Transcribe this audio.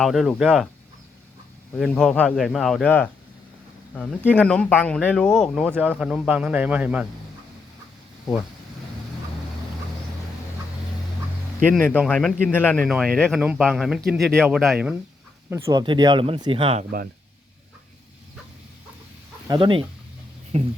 เอาเด้อลูกเด้อ มื้ออื่นพ่อพาเอื้อยมาเอาเด้อ มันกินขนมปังพุ้นเด้ลูก หนูสิเอาขนมปังทางใดมาให้มัน โอ้ย กินนี่ต้องให้มันกินทีละหน่อยๆ เด้ ขนมปัง ให้มันกินทีเดียวบ่ได้ มันสวบทีเดียวแล้วมันสิฮากบาด เอาตัวนี้